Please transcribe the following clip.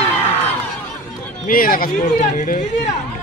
मी ना कस बोलतो.